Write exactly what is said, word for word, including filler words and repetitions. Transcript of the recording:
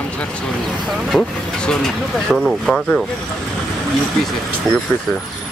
Sir Sonu. हम्म? सोनू। सोनू, कहाँ से हो? यूपी से। यूपी से।